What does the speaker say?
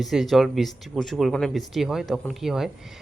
জল বৃষ্টি, প্রচুর পরিমাণে বৃষ্টি হয়, তখন কী হয়?